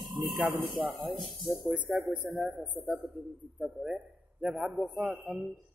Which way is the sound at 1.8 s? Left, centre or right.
Right.